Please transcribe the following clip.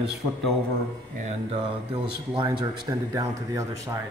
Is flipped over, and those lines are extended down to the other side.